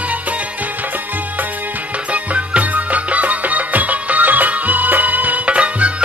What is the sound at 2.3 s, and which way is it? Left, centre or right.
Music, right.